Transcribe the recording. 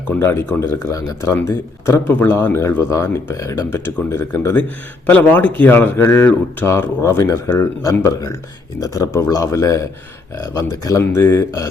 கொண்டாடி கொண்டிருக்கிறாங்க. திறப்பு விழா நிகழ்வு தான் இப்ப இடம்பெற்றுக் கொண்டிருக்கின்றது. பல வாடிக்கையாளர்கள், உற்றார் உறவினர்கள், நண்பர்கள் இந்த திறப்பு விழாவில் வந்து கலந்து